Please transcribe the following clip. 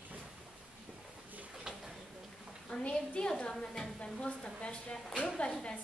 A nép diadalmenetben hozta Pestre jobbágyfelszerelésben.